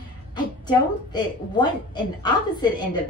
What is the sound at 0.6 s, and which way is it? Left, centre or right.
Speech, centre.